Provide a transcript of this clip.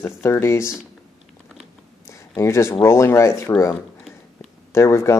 The 30s, and you're just rolling right through them. There we've gone.